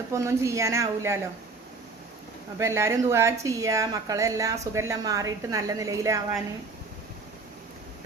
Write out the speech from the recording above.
ഇപ്പോൾ ഒന്നും ചെയ്യാനാവൂലല്ലോ. അപ്പോൾ എല്ലാവരും ദുആ ചെയ്യുക, മക്കളെല്ലാം അസുഖമെല്ലാം മാറിയിട്ട് നല്ല നിലയിലാവാൻ.